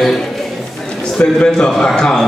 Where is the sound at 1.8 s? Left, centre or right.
Centre.